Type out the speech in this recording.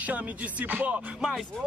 Chame de cipó, mas